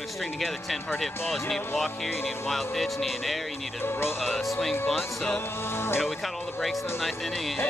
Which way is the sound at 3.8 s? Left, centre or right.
Left.